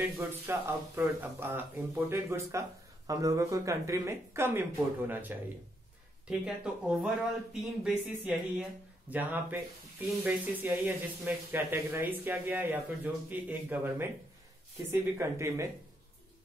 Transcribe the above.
Goods का अब imported goods का हम लोगों को कंट्री में कम इंपोर्ट होना चाहिए। ठीक है, तो ओवरऑल तीन बेसिस यही है, जहां पे तीन बेसिस यही है जिसमें कैटेगराइज किया गया है या फिर जो कि एक गवर्नमेंट किसी भी कंट्री में।